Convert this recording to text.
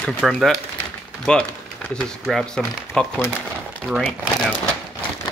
Confirm that. But let's just grab some popcorn right now.